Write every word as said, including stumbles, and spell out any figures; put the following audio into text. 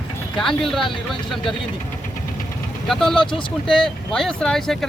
Candle rally నిర్వహించడం జరిగింది. గతంలో చూసుకుంటే వైఎస్ రాజశేఖర.